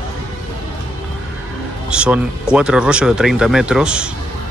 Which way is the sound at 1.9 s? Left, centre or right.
Centre.